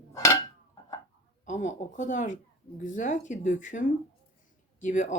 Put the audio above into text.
Ama o kadar güzel ki döküm gibi.